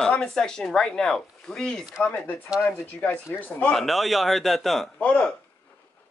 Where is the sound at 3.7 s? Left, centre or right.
Centre.